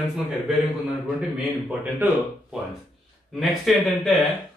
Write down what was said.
మనకి హెర్బేరియంకి ఉన్నటువంటి main important points. Next ఏంటంటే